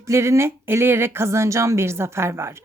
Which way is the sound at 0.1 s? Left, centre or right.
Right.